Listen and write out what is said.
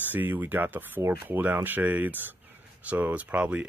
See, we got the 4 pull down shades, so it's probably